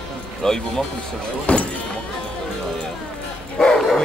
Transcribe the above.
Alors il vous manque une seule chose, il vous manque une arrière.